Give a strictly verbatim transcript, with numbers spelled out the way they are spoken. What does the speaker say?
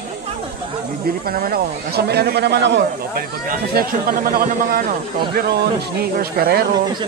Bibili pa naman ako. Nasa may ano pa naman ako. Sa section pa naman ako ng mga ano, Toblerone, Snickers, Ferrero.